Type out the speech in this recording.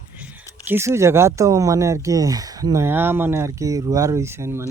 কিছু জায়গা তো মানে আর কি নয়া মানে আর কি রুয়া রইছেন মানে।